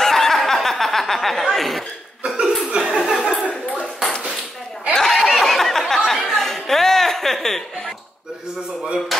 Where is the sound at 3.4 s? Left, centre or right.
Left.